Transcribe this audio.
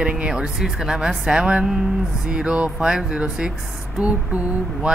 करेंगे और इस सीरीज़ का नाम है 7050622।